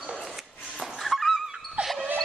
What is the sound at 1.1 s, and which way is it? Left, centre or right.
Dog, centre.